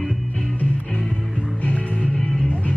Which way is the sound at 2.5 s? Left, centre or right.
Left.